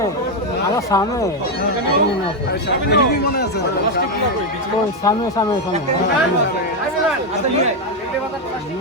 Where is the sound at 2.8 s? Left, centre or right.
Left.